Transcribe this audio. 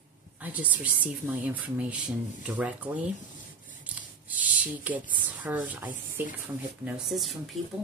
I just received my information directly. She gets hers, I think, from hypnosis from people.